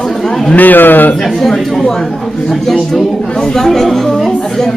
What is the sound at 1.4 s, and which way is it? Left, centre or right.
Speech, centre.